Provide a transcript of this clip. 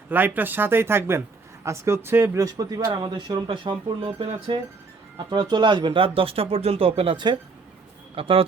লাইভটার সাথেই থাকবেন। আজকে হচ্ছে বৃহস্পতিবার, আমাদের শোরুমটা সম্পূর্ণ ওপেন আছে, আপনারা চলে আসবেন। রাত 10টা পর্যন্ত ওপেন আছে, আপনারা।